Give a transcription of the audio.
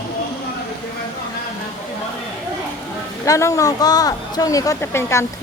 แล้วน้องๆก็ช่วงนี้ก็จะเป็นการ